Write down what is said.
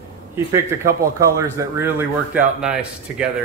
He picked a couple of colors that really worked out nice together.